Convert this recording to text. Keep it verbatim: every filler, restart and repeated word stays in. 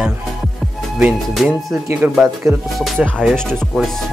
Wins wins की अगर बात करें तो सबसे हाईएस्ट स्कोर।